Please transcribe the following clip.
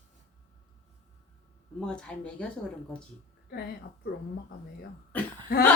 엄마가 잘 먹여서 그런 거지. 그래, 앞으로 엄마가 매요.